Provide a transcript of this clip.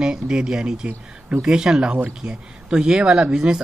दे दिया नीचे, लोकेशन लाहौर की है। तो ये वाला बिज़नेस।